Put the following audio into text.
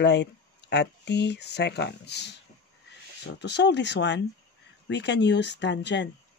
Light at t seconds. So to solve this one, we can use tangent.